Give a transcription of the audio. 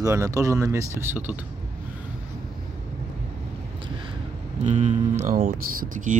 Визуально тоже на месте все тут. А вот все-таки.